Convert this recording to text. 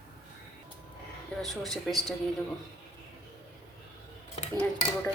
এবার সর্ষে পেস্টটা দিয়ে দেবো। পেঁয়াজ পুরোটা।